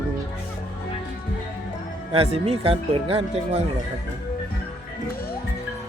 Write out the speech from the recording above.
อาจสิมีการเปิดงานจักหน่อยแหละครับผม